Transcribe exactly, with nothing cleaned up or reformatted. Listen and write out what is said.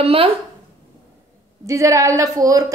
These are all the four.